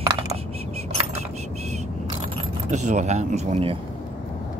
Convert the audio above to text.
This is what happens when you